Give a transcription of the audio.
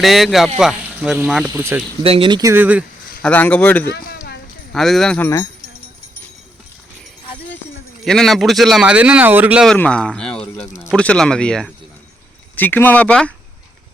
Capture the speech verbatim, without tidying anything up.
எங்கள் அப்பா பாருங்க, மாட்டை பிடிச்சாச்சு. இது இங்கே நிற்கிது, இது அது அங்கே போயிடுது. அதுக்கு தான் சொன்னேன். என்ன நான் பிடிச்சிடலாமா? அது என்னண்ணா ஒரு கிலோ வருமா? ஒரு கிலோக்கு மேலே. பிடிச்சிடலாமா அதைய? சிக்குமா பாப்பா?